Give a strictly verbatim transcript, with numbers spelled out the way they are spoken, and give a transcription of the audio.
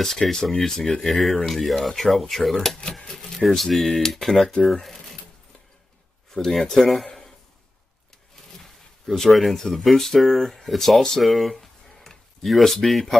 This case, I'm using it here in the uh, travel trailer. Here's the connector for the antenna. Goes right into the booster. It's also U S B.